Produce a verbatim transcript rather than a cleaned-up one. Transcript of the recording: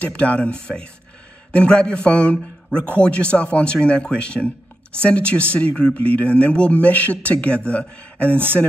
Stepped out in faith? Then grab your phone, record yourself answering that question, send it to your city group leader, and then we'll mesh it together and then send it.